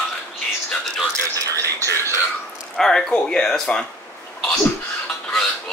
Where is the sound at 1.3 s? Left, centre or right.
Right.